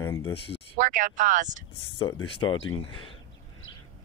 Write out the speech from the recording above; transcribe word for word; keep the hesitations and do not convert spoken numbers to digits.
And this is Workout paused. Start, they're starting.